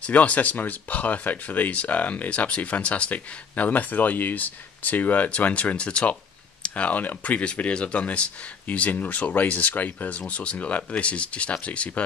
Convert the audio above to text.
So the iSesamo is perfect for these. It's absolutely fantastic. Now the method I use to enter into the top, on previous videos I've done this using sort of razor scrapers and all sorts of things like that, but this is just absolutely superb.